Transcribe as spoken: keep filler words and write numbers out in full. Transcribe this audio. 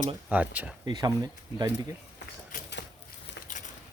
আচ্ছা। এই সামনে ডাইন দিকে।